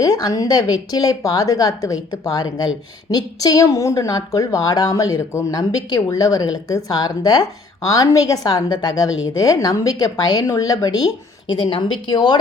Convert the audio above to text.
அந்த வெற்றிலை பாதுகாத்து வைத்து பாருங்கள். நிச்சயம் 3 நாட்கள் வாடாமல் இருக்கும். நம்பிக்கை உள்ளவர்களுக்கு சார்ந்த ஆன்மீக சார்ந்த தகவல் இது. நம்பிக்கை பயனுள்ளபடி இது நம்பிக்கையோடு.